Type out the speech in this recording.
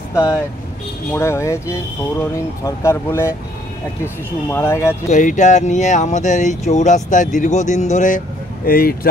রাস্তায় মোড়ে হয়েছে, সৌরনীল সরকার বলে একটি শিশু মারা গেছে। তো এইটা নিয়ে আমাদের এই চৌরাস্তায় দীর্ঘদিন ধরে এই